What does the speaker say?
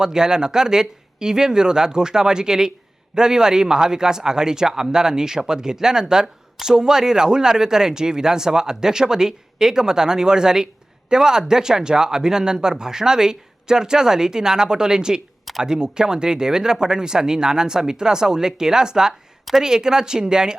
घ्यायला नकार देत ईव्हीएम विरोधात घोषणाबाजी केली. रविवारी महाविकास आघाडीच्या आमदारांनी शपथ घेतल्यानंतर सोमवारी राहुल नार्वेकर यांची विधानसभा अध्यक्षपदी एकमतानं निवड झाली. तेव्हा अध्यक्षांच्या अभिनंदनपर भाषणावेळी चर्चा झाली ती नाना पटोलेंची. आधी मुख्यमंत्री देवेंद्र फडणवीसांनी नानांचा मित्र असा उल्लेख केला असला तरी एकनाथ शिंदे आणि